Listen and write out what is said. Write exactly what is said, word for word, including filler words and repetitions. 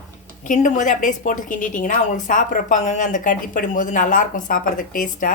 கிண்டும் போது அப்படியே போட்டு கிண்டிட்டிங்கன்னா அவங்களுக்கு சாப்பிட்றப்ப அங்கங்கே அந்த கடிப்படும் போது நல்லாயிருக்கும் சாப்பிட்றதுக்கு டேஸ்ட்டாக.